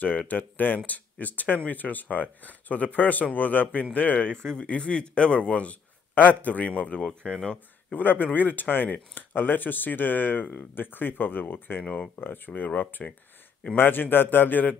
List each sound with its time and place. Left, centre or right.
0.3 s speech: left
4.6 s a man's voice: left
8.0 s speech: left
11.8 s a man's voice: left
12.2 s speech: left